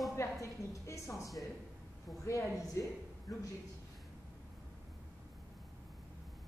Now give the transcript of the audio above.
Repères techniques essentiels pour réaliser l'objectif.